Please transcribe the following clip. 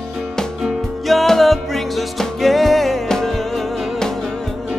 Your love brings us together.